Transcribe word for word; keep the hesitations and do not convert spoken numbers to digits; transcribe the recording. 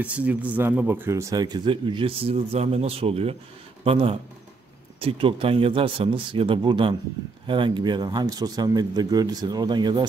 Ücretsiz yıldızname bakıyoruz herkese. Ücretsiz yıldızname nasıl oluyor? Bana TikTok'tan yazarsanız ya da buradan herhangi bir yerden, hangi sosyal medyada gördüyseniz oradan yazarsanız.